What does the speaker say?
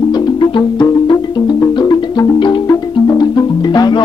(no speech)